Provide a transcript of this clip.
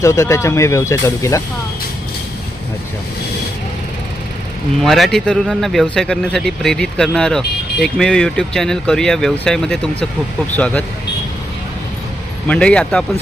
होता, त्याच्यामुळे व्यवसाय चालू केला? हा. अच्छा. मराठी तरुणांना व्यवसाय करण्यासाठी प्रेरित करणारं एकमेव यूट्यूब चॅनल करूया व्यवसायामध्ये तुमचं खूप खूप स्वागत. मंडळी, आता आपण